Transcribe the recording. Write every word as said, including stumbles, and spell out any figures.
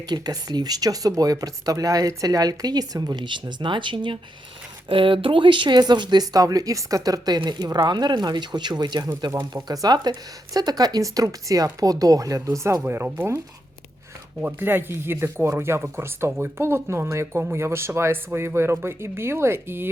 Кілька слів, що собою представляє ця лялька, її символічне значення. Е, Друге, що я завжди ставлю і в скатертини, і в ранери, навіть хочу витягнути вам показати, це така інструкція по догляду за виробом. От, для її декору я використовую полотно, на якому я вишиваю свої вироби, і біле, і